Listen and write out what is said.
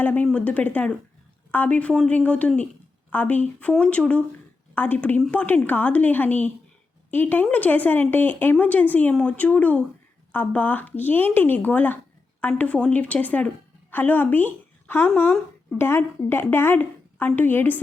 తలపై ముద్దు పెడతాడు. అభి ఫోన్ రింగ్ అవుతుంది. అభి ఫోన్ చూడు. అది ఇప్పుడు ఇంపార్టెంట్ కాదులే హనీ, ఈ టైంలో చేశారంటే ఎమర్జెన్సీ ఏమో చూడు. అబ్బా ఏంటి నీ గోల అంటూ ఫోన్ లిఫ్ట్ చేస్తాడు. హలో అభి. హా ma'am, dad dad అంటూ ఏడుస్తాడు.